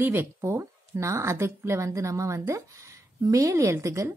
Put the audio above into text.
வைப்போம். நான் அதுக்குள்ள வந்து நம்ம வந்து மேல் எழுத்துக்கள்.